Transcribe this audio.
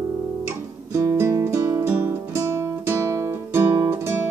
(no speech)